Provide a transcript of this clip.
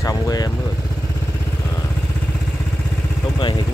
Sông quê em rồi. Lúc này thì cũng.